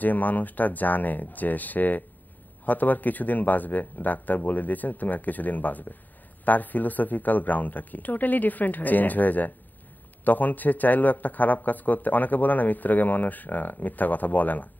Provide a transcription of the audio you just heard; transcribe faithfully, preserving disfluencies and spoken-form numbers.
যে মানুষটা জানে যে সে হয়তোবা কিছুদিন বাঁচবে, ডাক্তার বলে দিয়েছেন তুমি আর কিছুদিন বাঁচবে, তার ফিলোসফিক্যাল গ্রাউন্ডটা কি টোটালি ডিফারেন্ট হয়ে চেঞ্জ হয়ে যায়। তখন সে চাইলো একটা খারাপ কাজ করতে। অনেকে বলে না মৃত্যুর আগে মানুষ মিথ্যা কথা বলে না।